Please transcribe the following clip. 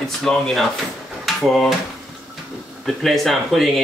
It's long enough for the place I'm putting it.